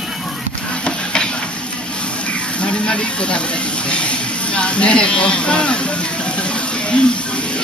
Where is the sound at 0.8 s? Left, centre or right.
Left.